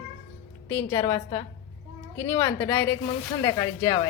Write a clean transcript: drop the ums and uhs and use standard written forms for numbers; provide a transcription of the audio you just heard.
3-4 वाजता की निवांत डायरेक्ट मग संध्याकाळी जेवाय.